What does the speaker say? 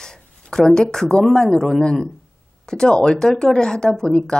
그런데 그것만으로는 그저 얼떨결에 하다 보니까.